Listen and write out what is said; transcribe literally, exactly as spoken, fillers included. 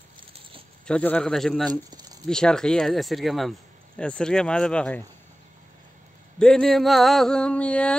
Çocuk arkadaşımdan bir şarkıyı esirgemem. Esirgeme, hadi bakayım. Benim ahım.